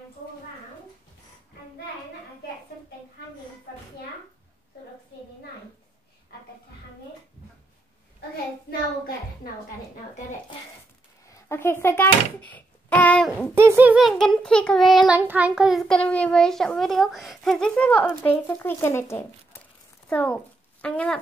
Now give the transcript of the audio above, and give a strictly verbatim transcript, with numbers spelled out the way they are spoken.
I go around, and then I get something hanging from here, so it looks really nice. I get to hang it. Okay, now we'll get it, now we'll get it, now we'll get it. Okay, so guys, um, this isn't gonna take a very long time because it's gonna be a very short video, because this is what we're basically gonna do. So I'm gonna